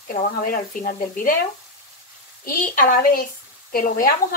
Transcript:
Que la van a ver al final del video. Y a la vez que lo veamos.